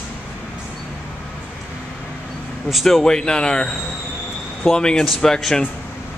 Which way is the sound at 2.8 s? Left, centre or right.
Centre.